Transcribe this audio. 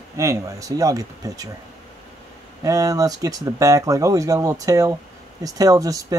Anyway, so y'all get the picture. And let's get to the back. Like, oh, he's got a little tail. His tail just spins.